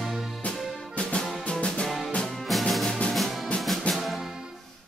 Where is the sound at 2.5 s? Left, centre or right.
Centre.